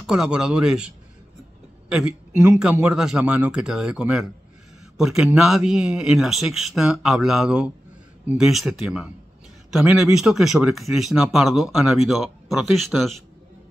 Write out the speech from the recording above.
Colaboradores, nunca muerdas la mano que te da de comer, porque nadie en La Sexta ha hablado de este tema. También he visto que sobre Cristina Pardo han habido protestas.